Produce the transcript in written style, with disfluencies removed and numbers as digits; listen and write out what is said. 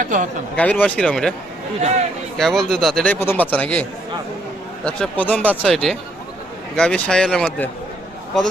গাভীর বয়স কিরকম এটা? কেবল দু দাঁত। এটাই প্রথম বাচ্চা নাকি? আচ্ছা, প্রথম বাচ্চা এটি গাভীর সাইয়ালের মধ্যে। কত?